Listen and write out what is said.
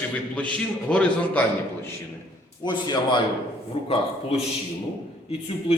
Вид площин – горизонтальні площини. Ось я маю в руках площину, і цю площину